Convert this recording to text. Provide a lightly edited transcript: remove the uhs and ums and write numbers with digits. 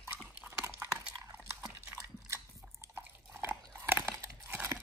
(no speech)